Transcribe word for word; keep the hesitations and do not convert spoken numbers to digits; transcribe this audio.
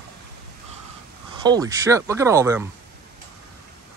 Holy shit, look at all them.